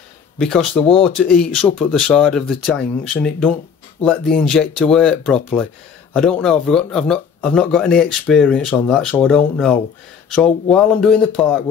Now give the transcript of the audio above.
because the water eats up at the side of the tanks and it don't let the injector work properly. I don't know, I've not got any experience on that, so I don't know. So while I'm doing the pipe